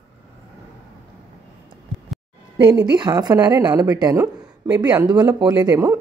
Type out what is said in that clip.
నేను ఇది half an అవరే నానబెట్టాను, మేబీ అందువల్ల పోలేదేమో.